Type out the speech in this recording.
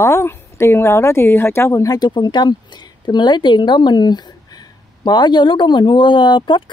Tiền vào đó thì họ cho mình 20%, thì mình lấy tiền đó mình bỏ vô, lúc đó mình mua.